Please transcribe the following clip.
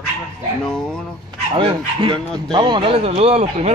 No, no. A ver, yo no tengo. Vamos a mandarle saludos a los primeros.